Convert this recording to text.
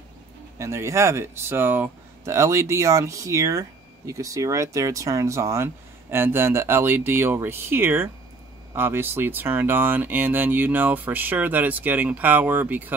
And there you have it. So the LED on here, you can see right there, turns on. And then the LED over here obviously turned on, and then you know for sure that it's getting power because